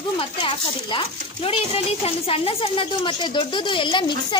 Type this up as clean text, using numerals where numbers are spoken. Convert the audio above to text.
ಮತ್ತೆ ಹಾಕೋದಿಲ್ಲ. ನೋಡಿ, ಇದರಲ್ಲಿ ಸಣ್ಣ ಸಣ್ಣ ಸಣ್ಣದು ಮತ್ತೆ ದೊಡ್ಡದು ಎಲ್ಲ ಮಿಕ್ಸ್.